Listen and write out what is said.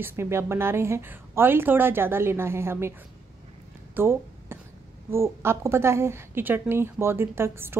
जिसमें भी आप बना रहे हैं। ऑयल थोड़ा ज़्यादा लेना है हमें, तो वो आपको पता है कि चटनी बहुत दिन तक स्टोर।